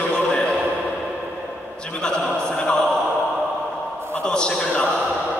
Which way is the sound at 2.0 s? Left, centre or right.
Centre.